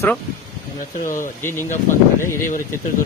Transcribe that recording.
ಹೆಸರು? ನನ್ನ ಹೆಸರು ಜಿ ನಿಂಗಪ್ಪ ಅಂತ ಹೇಳಿ, ಹಿರಿಯೂರು ಚಿತ್ರದುರ್ಗ.